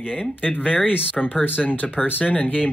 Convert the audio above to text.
Game? It varies from person to person and game.